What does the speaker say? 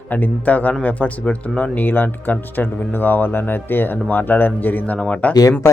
And ఇంతగానో efforts పెడుతున్నావు, నీలాంటి contestant win కావాలని అయితే అండ్ మాట్లాడడం జరిగింది అనమాట. గేమ్.